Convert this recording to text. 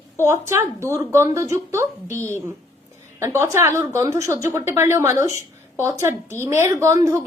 পচা দুর্গন্ধযুক্ত ডিম। কারণ পচা আলুর গন্ধ সহ্য করতে পারলেও মানুষ পচা ডিমের গন্ধ।